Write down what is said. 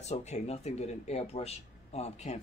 That's okay. Nothing that an airbrush can't.